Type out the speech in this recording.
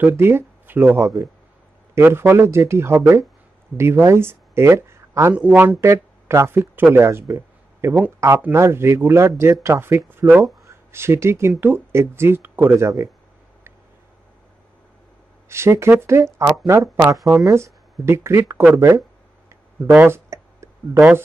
দিয়ে ফ্লো হবে। এর ফলে যেটি হবে, ডিভাইস এর আনওয়ান্টেড ট্রাফিক চলে আসবে এবং আপনার রেগুলার যে ট্রাফিক ফ্লো সেটি কিন্তু এক্সিট করে যাবে। সেক্ষেত্রে আপনার পারফরমেন্স ডিক্রিট করবে। ডস।